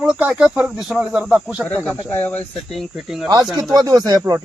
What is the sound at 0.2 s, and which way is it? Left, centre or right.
Speech, right.